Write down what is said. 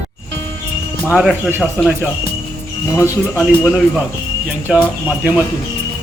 महाराष्ट्र शासनाच्या महसूल आणि वन विभाग यांच्या माध्यमातून.